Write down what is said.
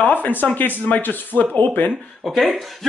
Off. In some cases, it might just flip open, okay?